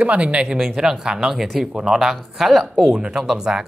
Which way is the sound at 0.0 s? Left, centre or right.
Right.